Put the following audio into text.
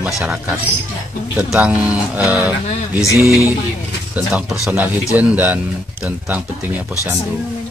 Masyarakat tentang gizi, tentang personal hygiene, dan tentang pentingnya posyandu.